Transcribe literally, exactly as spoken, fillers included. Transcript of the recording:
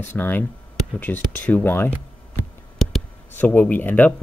nine, which is two y. So what we end up